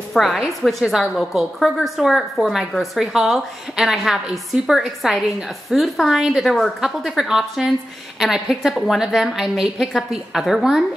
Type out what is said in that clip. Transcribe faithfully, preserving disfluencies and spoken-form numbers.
Fry's, which is our local Kroger store, for my grocery haul, and I have a super exciting food find. There were a couple different options, and I picked up one of them. I may pick up the other one.